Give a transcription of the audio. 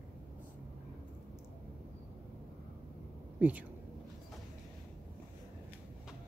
Medium.